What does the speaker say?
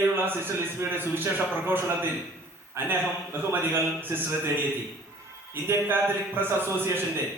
Sister ലിസ്ബിയുടെ സുവിശേഷ പ്രഘോഷണത്തിൽ അനേകം ബഹുമതികൾ സിസ്റ്ററെ തേടിയെത്തി. Indian Catholic press അസോസിയേഷന്റെ